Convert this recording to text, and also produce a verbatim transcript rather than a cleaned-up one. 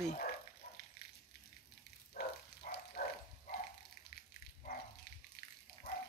Aí.